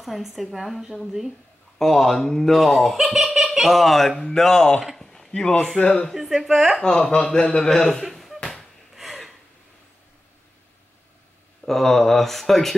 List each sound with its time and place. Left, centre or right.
0.0 s a woman's voice: centre
4.8 s a man's voice: centre; by 6.0 s left
6.1 s a woman's voice: centre
6.8 s a man's voice: centre
7.6 s speech: centre
8.0 s a sound: centre
8.9 s gasp: centre
11.6 s speech: centre